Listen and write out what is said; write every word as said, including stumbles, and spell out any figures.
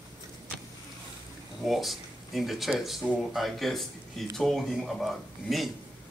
Was in the church, so I guess he told him about me.